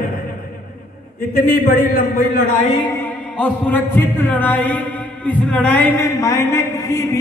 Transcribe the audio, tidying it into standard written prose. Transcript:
इतनी बड़ी लंबी लड़ाई और सुरक्षित लड़ाई, इस लड़ाई में मैंने किसी भी।